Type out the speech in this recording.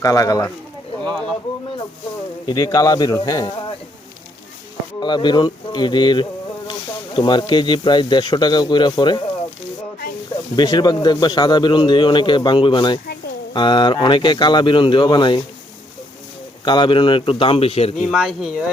কালা কালা, এটি কালা বিরুন। হ্যাঁ, কালা বিরুন এটির তোমার কেজি প্রায় 150 টাকা কইরা পড়ে। বেশিরভাগ দেখবা সাদা বিরুন দিয়ে অনেকে বাঙ্গুই বানায়, আর অনেকে কালা বিরুন দিয়েও বানায়। কালা বিরুনের একটু দাম বেশি আর কি।